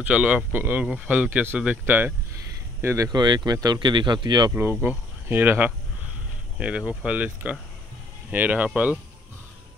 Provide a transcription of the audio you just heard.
चलो आपको लोगों को फल कैसे दिखता है, ये देखो एक मैं तोड़ के दिखाती है आप लोगों को। ये रहा, ये देखो फल इसका, ये रहा फल।